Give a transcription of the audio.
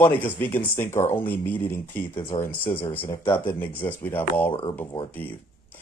Funny, because vegans think our only meat-eating teeth is our incisors, and if that didn't exist, we'd have all herbivore teeth.